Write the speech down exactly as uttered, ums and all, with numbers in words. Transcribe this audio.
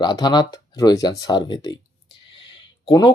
রাধানাথ রয়ে যান সার্ভেতেই। কোনো।